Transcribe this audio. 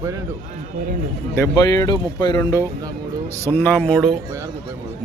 7732 03.